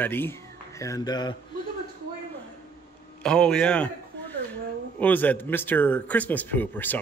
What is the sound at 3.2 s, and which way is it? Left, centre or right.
A man's voice, centre.